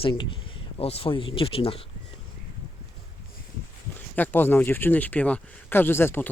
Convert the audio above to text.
Piosenki o swoich dziewczynach. Jak poznał dziewczyny, śpiewa. Każdy zespół to.